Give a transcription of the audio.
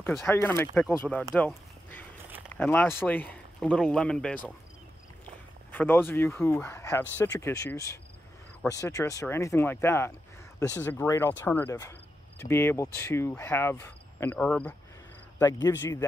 Because how are you going to make pickles without dill? And lastly, a little lemon basil. For those of you who have citric issues or citrus or anything like that, this is a great alternative to be able to have an herb that gives you